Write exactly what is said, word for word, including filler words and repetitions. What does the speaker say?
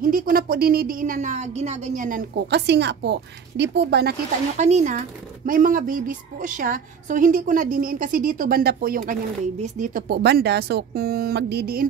Hindi ko na po dinidiinan na ginaganyanan ko. Kasi nga po, di po ba nakita nyo kanina, may mga babies po siya. So, hindi ko na diniin kasi dito banda po yung kanyang babies. Dito po banda. So, kung magdidiin